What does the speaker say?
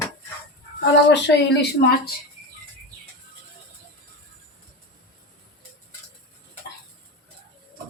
আর অবশ্যই ইলিশ মাছ।